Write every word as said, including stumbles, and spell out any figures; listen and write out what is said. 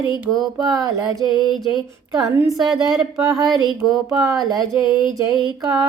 Gopala జై జై కంసదర్ప హరి గోపాల జై జై. కా.